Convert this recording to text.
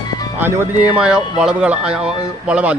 അനുവദനീയമായ വളവല്ല.